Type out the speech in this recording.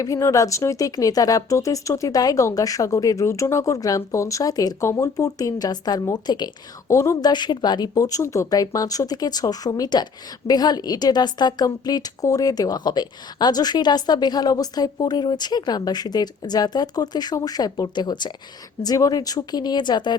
বিভিন্ন রাজনৈতিক নেতারা প্রতিশ্রুতি দেয় গঙ্গাসাগরের রুদ্রনগর গ্রাম পঞ্চায়েতের কমলপুর 3 রাস্তার মোড় থেকে অনুপ দাসের বাড়ি পর্যন্ত প্রায় 500 থেকে 600 মিটার বেহাল ইটের রাস্তা কমপ্লিট করে দেওয়া হবে। আজও সেই রাস্তা বেহাল অবস্থায় পড়ে রয়েছে। গ্রামবাসীদের যাতায়াত করতে সমস্যায় পড়তে হচ্ছে। জীবনের ঝুঁকি নিয়ে যাতায়াত।